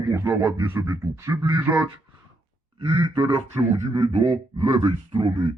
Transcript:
Można ładnie sobie tu przybliżać. I teraz przechodzimy do lewej strony.